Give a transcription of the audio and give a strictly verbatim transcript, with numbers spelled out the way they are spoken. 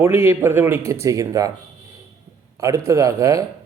ஒளியை பிரதிபலிக்கச் செய்கின்றான். அடுத்ததாக.